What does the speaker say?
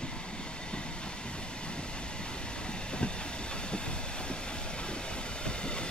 (no speech)